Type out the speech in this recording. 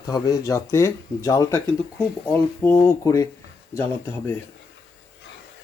হবে, যাতে জালটা কিন্তু খুব অল্প করে জ্বালাতে হবে।